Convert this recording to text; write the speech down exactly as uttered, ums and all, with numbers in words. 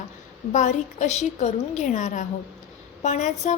बारीक अशी करून घेणार आहोत. पाण्याचा.